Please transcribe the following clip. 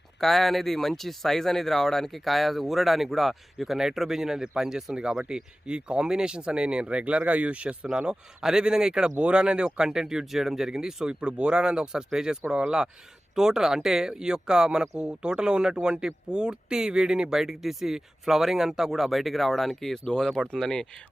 కాయ అనేది మంచి సైజ్ అనేది రావడానికి, కాయ ఊరడానికి కూడా ఈ యొక్క నైట్రోబెంజిన్ అనేది పనిచేస్తుంది. కాబట్టి ఈ కాంబినేషన్స్ అనేవి నేను రెగ్యులర్గా యూజ్ చేస్తున్నాను. అదేవిధంగా ఇక్కడ బోరాన్ అనేది ఒక కంటెంట్ యూజ్ చేయడం జరిగింది. సో ఇప్పుడు బోరాన్ అనేది ఒకసారి స్ప్రే చేసుకోవడం వల్ల తోటలో అంటే ఈ యొక్క మనకు తోటలో ఉన్నటువంటి పూర్తి వేడిని బయటికి తీసి ఫ్లవరింగ్ అంతా కూడా బయటికి రావడానికి దోహదపడుతుందని.